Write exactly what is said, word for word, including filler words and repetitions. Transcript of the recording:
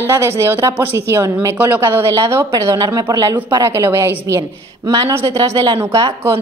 Desde otra posición. Me he colocado de lado, perdonadme por la luz para que lo veáis bien. Manos detrás de la nuca con